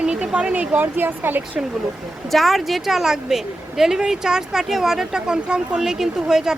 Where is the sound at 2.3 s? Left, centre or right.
Centre.